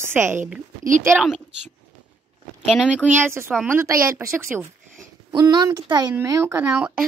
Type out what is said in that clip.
Cérebro, literalmente. Quem não me conhece, eu sou Amanda Tayeli Pacheco Silva. O nome que tá aí no meu canal é